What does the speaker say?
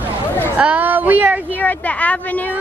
We are here at the Avenue.